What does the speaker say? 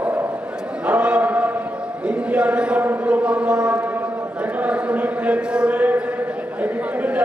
কারণ ইন্ডিয়া যখন দূরপাল্লার ক্ষেপণাস্ত্র নিক্ষেপ করবে, এটি কুমিল্লা।